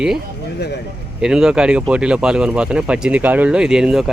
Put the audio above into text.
ఎనిమిదో కాడిగా పోటీలో పాల్గొనబోతున్నాయి. 18 కాడుల్లో ఇది ఎనిమిదో.